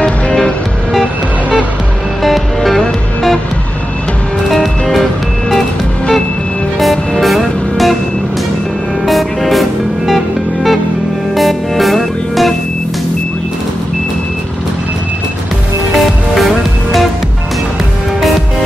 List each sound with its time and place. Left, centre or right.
0.0 s music: centre
2.2 s music: centre
4.5 s music: centre
6.8 s music: centre
9.0 s music: centre
16.3 s music: centre